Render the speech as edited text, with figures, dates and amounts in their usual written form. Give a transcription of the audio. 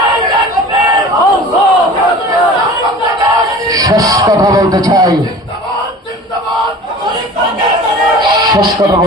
শেষ কথা বলতে চাই, শেষ কথা।